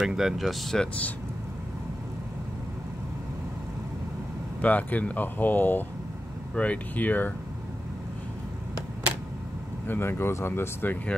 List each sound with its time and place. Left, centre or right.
0.0 s speech: centre
4.6 s speech: left
9.8 s speech: left